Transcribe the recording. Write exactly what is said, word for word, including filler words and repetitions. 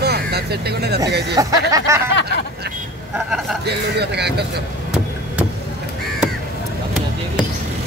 දත් සෙට් එක නේ දත් එකයි තියෙන්නේ. කෙල්ලොලු අත ගන්න.